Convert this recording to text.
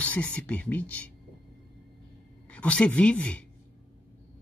Você se permite? Você vive.